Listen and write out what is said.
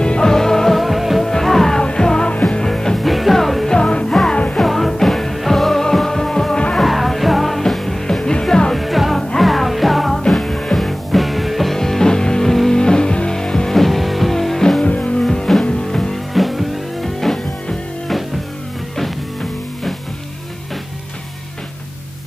Oh, how come you're so dumb? How come? Oh, how come you're so dumb? How come?